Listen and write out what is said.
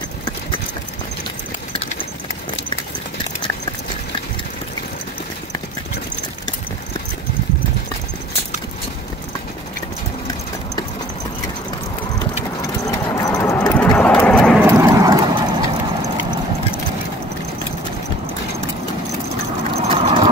(no speech)